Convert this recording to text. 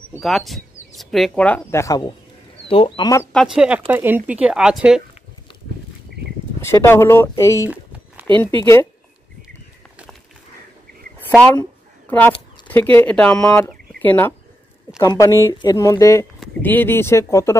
গাছ স্প্রে করা দেখাবো। তো আমার কাছে একটা এনপিকে আছে, সেটা হলো এই NPK farm craft থেকে এটা আমার কেনা। কোম্পানি এর মধ্যে দিয়ে দিয়েছে কতটা।